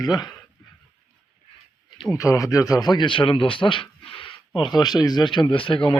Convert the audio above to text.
O tarafa, diğer tarafa geçelim dostlar. Arkadaşlar izlerken destek ama.